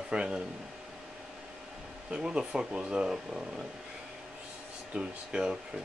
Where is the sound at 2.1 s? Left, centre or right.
Right.